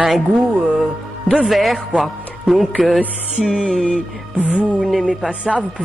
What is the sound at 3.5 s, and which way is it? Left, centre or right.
Speech, right.